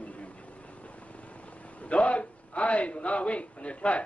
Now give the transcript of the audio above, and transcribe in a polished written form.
The dog's eyes will not wink when they're touched.